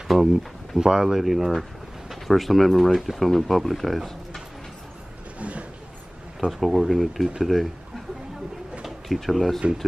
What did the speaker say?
From violating our First Amendment right to film in public, guys. That's what we're going to do today. Teach a lesson to